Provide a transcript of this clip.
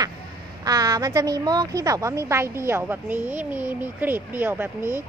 มันจะมีโมกที่แบบว่ามีใบเดี่ยวแบบนี้ มีกลีบเดี่ยวแบบนี้